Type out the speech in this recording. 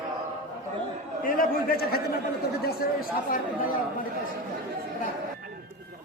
এলা ভুল বেচে খেতে না পারলে তোকে দেশে ওই সাপ আর নাই আর বাড়িতে।